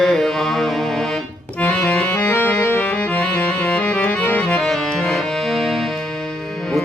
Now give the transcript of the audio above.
વાણો.